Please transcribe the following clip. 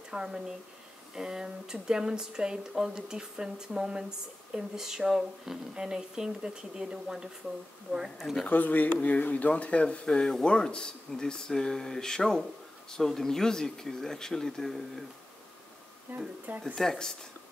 Harmony to demonstrate all the different moments in this show, and I think that he did a wonderful work. And because we don't have words in this show, so the music is actually the text. The text.